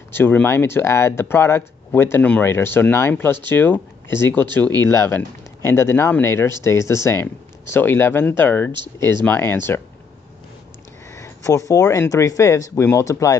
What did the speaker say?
To remind me to add the product with the numerator. So 9 plus 2 is equal to 11, and the denominator stays the same. So 11 thirds is my answer. For 4 and 3 fifths, we multiply